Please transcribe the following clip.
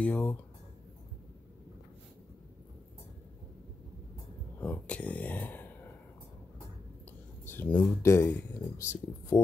Okay. It's a new day. Let me see. 4.